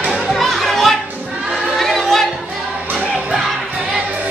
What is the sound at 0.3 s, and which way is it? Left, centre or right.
Children playing, centre.